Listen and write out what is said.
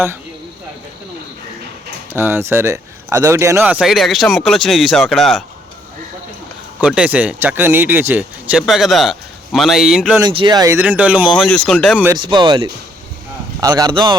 సరే, అదొకటి అను. ఆ సైడ్ ఎక్స్ట్రా ముక్కలు వచ్చినాయి చూసావు అక్కడ, కొట్టేసే చక్కగా నీట్గా చేయి. చెప్పా కదా, మన ఇంట్లో నుంచి ఆ ఎదురింటి వాళ్ళు మొహం చూసుకుంటే మెరిసిపోవాలి, వాళ్ళకి అర్థం.